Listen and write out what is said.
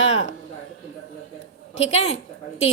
ठीक आहे.